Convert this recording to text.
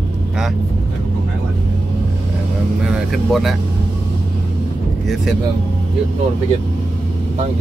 ฮะ ตรงไหนวะ นั่นน่ะขึ้นบนนะ เดี๋ยวเสร็จแล้ว ยึดโน่นไปเก็บตั้ง